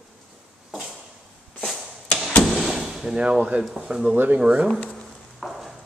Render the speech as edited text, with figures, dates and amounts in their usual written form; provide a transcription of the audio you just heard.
And now we'll head from the living room.